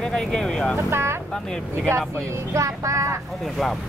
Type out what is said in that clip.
Kayak gitu ya. Ketan. Ketan nih bikin apa yuk? Kelapa. Oh, dengan kelapa.